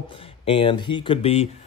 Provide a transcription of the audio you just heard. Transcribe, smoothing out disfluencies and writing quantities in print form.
and he could be